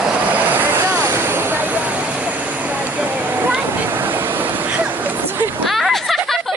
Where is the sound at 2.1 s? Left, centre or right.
Right.